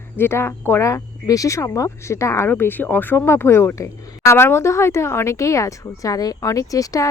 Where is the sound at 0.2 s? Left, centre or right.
Left.